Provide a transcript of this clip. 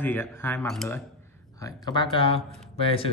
Gì ạ? Hai mặt lưỡi. Đấy, các bác về sử.